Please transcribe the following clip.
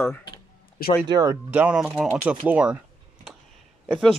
It's right there, down onto the floor. It feels